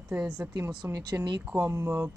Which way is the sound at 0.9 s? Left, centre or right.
Right.